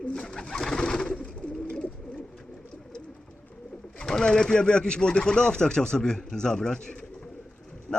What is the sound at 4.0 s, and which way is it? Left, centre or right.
Speech, centre.